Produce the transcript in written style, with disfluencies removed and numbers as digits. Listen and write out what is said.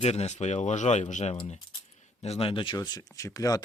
Здирництво, я вважаю, вже вони. Не знаю, до чого чіпляти.